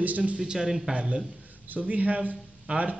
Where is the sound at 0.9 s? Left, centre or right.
Right.